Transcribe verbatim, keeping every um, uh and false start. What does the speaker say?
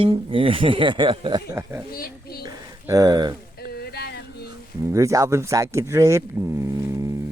นี่ พีช pink เออ เออ ได้นะ pink หรือจะเอาเป็นภาษาอังกฤษ red.